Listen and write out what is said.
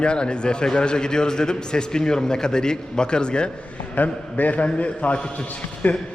Yer hani ZF Garaja gidiyoruz dedim. Ses bilmiyorum ne kadar iyi. Bakarız gene. Hem beyefendi takipçi çıktı.